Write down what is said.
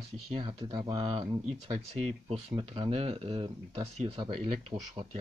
Was ich hier hatte, da war ein I2C-Bus mit dran. Das hier ist aber Elektroschrott.